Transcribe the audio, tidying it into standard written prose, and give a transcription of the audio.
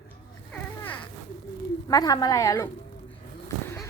มาทำอะไรอะลูก